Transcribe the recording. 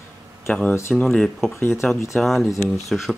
Car sinon les propriétaires du terrain se chopent.